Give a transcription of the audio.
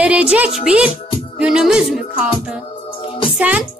Verecek bir günümüz mü kaldı? Sen.